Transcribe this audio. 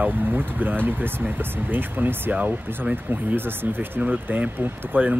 Muito grande, um crescimento assim bem exponencial, principalmente com Reels, assim, investindo meu tempo. Tô colhendo.